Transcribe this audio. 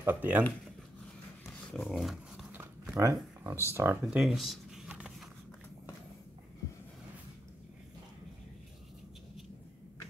At the end. So, right, I'll start with this.